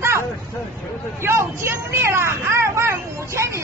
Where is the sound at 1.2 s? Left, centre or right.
Right.